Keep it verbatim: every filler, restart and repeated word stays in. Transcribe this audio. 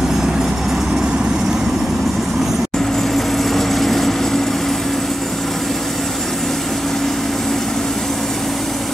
(no speech)